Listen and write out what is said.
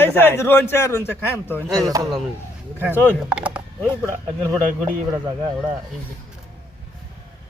এই যে রোহন রোহন খাম তো। এই যে চললাম। চল ওই বড় আগের বড় গুড়ি বড় জায়গা ওরা এই যে।